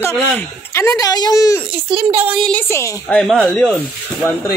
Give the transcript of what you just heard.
Ano daw, yung slim daw ang ilis eh. Ay, mahal yun. 1.3.